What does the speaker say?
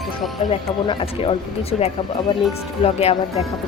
তো সবটা দেখাবো না, আজকে অল্প কিছু দেখাবো, আবার নেক্সট ব্লগে আবার দেখাবো।